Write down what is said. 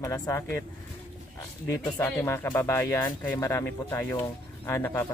Malasakit dito sa ating mga kababayan. Kaya marami po tayong.